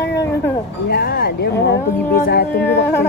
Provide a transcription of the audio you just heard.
Ya, dia mau pergi pizza. Tunggu waktu.